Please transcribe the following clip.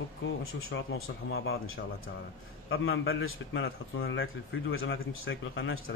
نفكه ونشوف شو عطلنا ونصلحه مع بعض ان شاء الله تعالى. قبل ما نبلش بتمنى تحطوا لنا like للفيديو، وإذا ما كنت مشترك بالقناة اشترك.